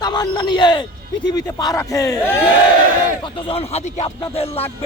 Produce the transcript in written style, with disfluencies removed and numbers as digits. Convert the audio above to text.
তামান্না নিয়ে পৃথিবীতে পা রাখে। কতজন হাদিকে আপনাদের লাগবে?